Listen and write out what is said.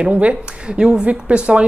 Queiram ver. E o Vico, pessoal,